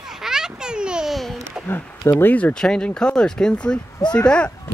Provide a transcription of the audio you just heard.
Happening? The leaves are changing colors, Kinsley. You see that?